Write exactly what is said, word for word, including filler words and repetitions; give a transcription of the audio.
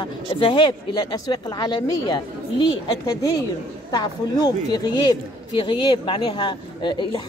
الذهاب إلى الأسواق العالمية للتداين. تعرفوا اليوم في غياب في غياب معناها إلى.